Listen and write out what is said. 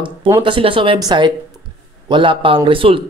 Pumunta sila sa website, wala pang result.